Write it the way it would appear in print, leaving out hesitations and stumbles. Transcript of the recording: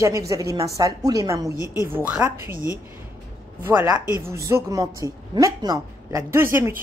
Jamais vous avez les mains sales ou les mains mouillées et vous rappuyez. Voilà, et vous augmentez. Maintenant, la deuxième